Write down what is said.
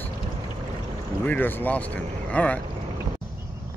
We just lost him. All right.